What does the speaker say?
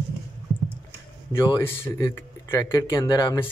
जो इस ट्रैकर के अंदर आपने।